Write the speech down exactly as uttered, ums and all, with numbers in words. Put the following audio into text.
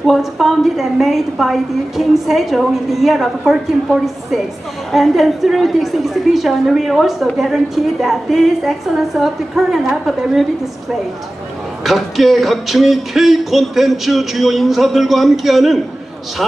Was founded and made by the King Sejong in the year of fourteen forty-six. And then through this exhibition, we also guarantee that this excellence of the Korean alphabet will be displayed. 각계각층의 K 콘텐츠 주요 인사들과 함께하는.